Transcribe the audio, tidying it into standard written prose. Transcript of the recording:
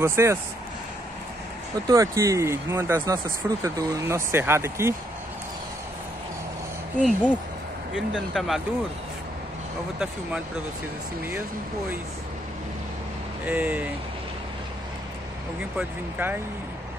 Vocês? Eu tô aqui numa das nossas frutas do nosso cerrado aqui. Umbu, ele ainda não tá maduro. Eu vou estar filmando para vocês assim mesmo, pois alguém pode vir cá e